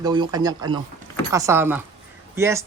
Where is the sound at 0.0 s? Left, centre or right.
Centre.